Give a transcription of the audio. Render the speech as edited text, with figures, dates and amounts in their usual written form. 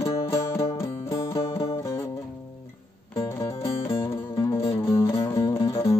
(no speech)